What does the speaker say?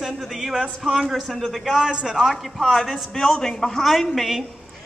Into the U.S. Congress and to the guys that occupy this building behind me.